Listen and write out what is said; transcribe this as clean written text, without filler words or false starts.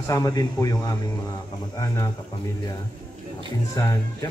Kasama din po yung aming mga kamag-anak, kapamilya, mga pinsan.